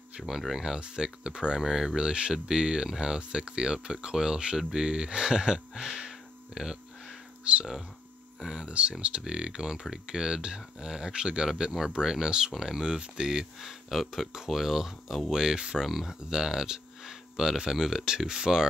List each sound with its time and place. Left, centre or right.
0.3 s speech: centre
0.7 s speech: centre
1.6 s speech: centre
5.9 s a sound: centre
7.5 s speech: right
13.6 s speech: centre
15.8 s speech: centre
16.3 s speech: centre